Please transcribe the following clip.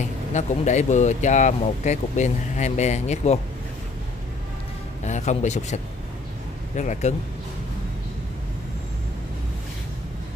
Nó cũng để vừa cho một cái cục pin 2 ampere nhét vô, không bị sụt sịt, rất là cứng.